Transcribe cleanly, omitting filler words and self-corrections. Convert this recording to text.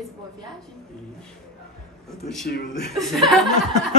Boa viagem? Ixi, eu tô tímido.